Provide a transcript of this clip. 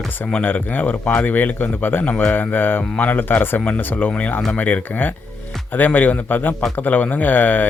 செம்மண் இருக்குங்க. ஒரு பாதி வயலுக்கு வந்து பார்த்தா நம்ம அந்த மணல் தர செம்மண்னு சொல்லுவோம் இல்லைங்களா, அந்த மாதிரி இருக்குங்க. அதே மாதிரி வந்து பார்த்தா பக்கத்தில் வந்துங்க.